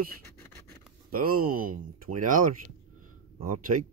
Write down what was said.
Boom, $20. I'll take